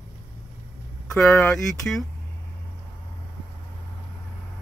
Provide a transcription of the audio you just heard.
Clarion EQ.